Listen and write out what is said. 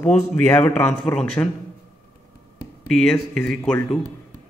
Suppose we have a transfer function Ts is equal to